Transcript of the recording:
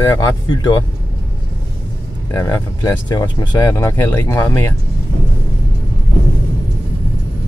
Er ret fyldt op. Der er i hvert fald plads til os, men så er der nok heller ikke meget mere.